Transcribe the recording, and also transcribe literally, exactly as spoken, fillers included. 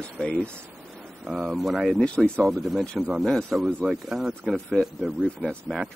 Space. Um, when I initially saw the dimensions on this, I was like, oh, it's gonna fit the Roofnest mattress.